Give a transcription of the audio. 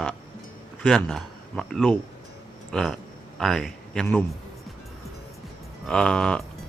เพื่อนเหรอลูก อะไรยังหนุ่ม